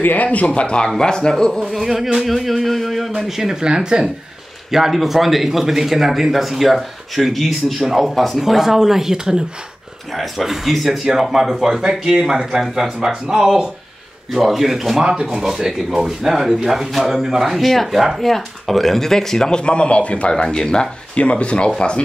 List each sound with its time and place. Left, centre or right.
0.0 s speech: left
0.6 s speech: left
1.3 s speech: centre
3.2 s speech: centre
3.6 s speech: right
4.6 s speech: centre
8.4 s speech: centre
10.4 s speech: centre
17.6 s speech: centre
21.1 s speech: left